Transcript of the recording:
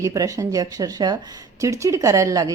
प्रशांतजी अक्षरशः चिडचिड करायला लागले.